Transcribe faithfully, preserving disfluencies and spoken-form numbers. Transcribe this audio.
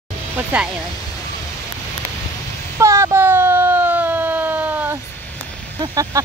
What's that, Aylin? Bubbles!